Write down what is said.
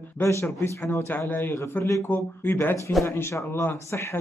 باش ربي سبحانه وتعالى يغفر لكم ويبعث فينا إن شاء الله صحة.